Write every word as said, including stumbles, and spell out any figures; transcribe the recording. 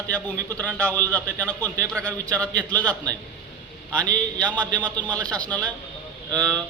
या भूमिपुत्रांना डावललं जातं, त्यांना कोणत्याही प्रकारे विचारात घेतलं जात नाही. आणि या माध्यमातून मला शासनाला अ,